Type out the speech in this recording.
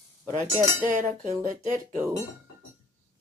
But I got that. I couldn't let that go.